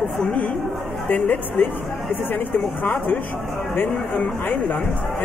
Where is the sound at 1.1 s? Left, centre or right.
Left.